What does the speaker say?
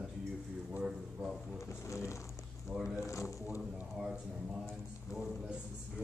Unto you for your word that was brought forth this day. Lord, let it go forth in our hearts and our minds. Lord, bless this gift.